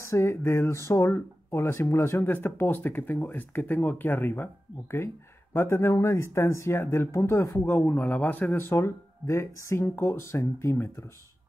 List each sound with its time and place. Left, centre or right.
0.0 s speech: left
7.6 s speech: left